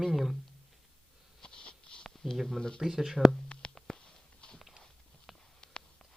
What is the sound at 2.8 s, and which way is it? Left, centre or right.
Speech, centre.